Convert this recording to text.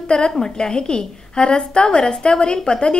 उत्तरात म्हटले आहे की हा रस्ता व रस्त्यावरील पथदिवे.